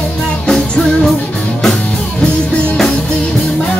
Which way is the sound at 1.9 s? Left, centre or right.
Left.